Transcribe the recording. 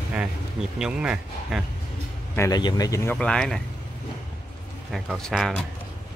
Nhịp nhúng nè, này là dùng để chỉnh góc lái nè, cột sau nè.